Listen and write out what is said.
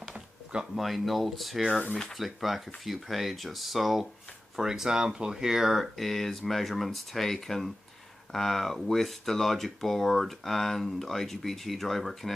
Got my notes here. Let me flick back a few pages. So, for example, here is measurements taken with the logic board and IGBT driver